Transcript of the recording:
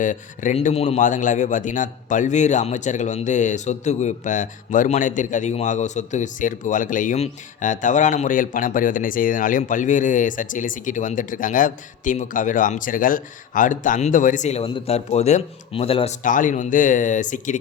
2-3 மாதங்களாகவே பார்த்திங்கன்னா பல்வேறு அமைச்சர்கள் வந்து சொத்து இப்போ வருமானத்திற்கு அதிகமாக சொத்து சேர்ப்பு வழக்கிலையும் தவறான முறையில் பண பரிவர்த்தனை செய்ததினாலையும் பல்வேறு சர்ச்சையில் சிக்கிட்டு வந்துட்டுருக்காங்க திமுகவோட அமைச்சர்கள். அடுத்து அந்த வரிசையில் வந்து தற்போது முதல்வர் ஸ்டாலின் வந்து சிக்கி.